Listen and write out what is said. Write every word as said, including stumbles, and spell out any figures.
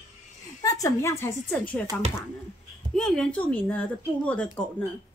那怎么样才是正确方法呢？因为原住民呢的部落的狗呢，